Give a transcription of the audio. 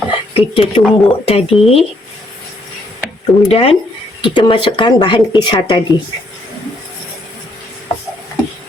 Kita tumbuk tadi. Kemudian kita masukkan bahan kisar tadi.